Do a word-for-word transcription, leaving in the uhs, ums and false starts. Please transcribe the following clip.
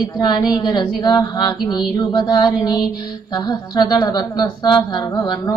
ഹരിദ്രാനൈകരസികാ ഹാകിനീരൂപധാരിണി സഹസ്രദളപത്മസ്ഥാ സർവവർണോ.